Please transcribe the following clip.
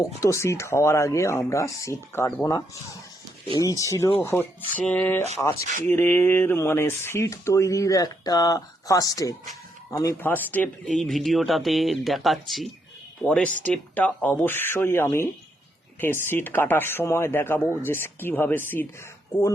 পোক্ত seat হওয়ার আগে আমরা সিট কাটবো না। এই ছিল হচ্ছে আজকের মানে সিট তৈরির একটা ফার্স্ট স্টেপ। আমি ফার্স্ট স্টেপ এই ভিডিওটাতে দেখাচ্ছি, পরের স্টেপটা অবশ্যই আমি ফের সিট কাটার সময় দেখাবো যে কীভাবে সিট কোন।